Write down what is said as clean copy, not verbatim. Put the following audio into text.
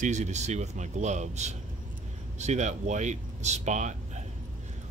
It's easy to see with my gloves. See that white spot?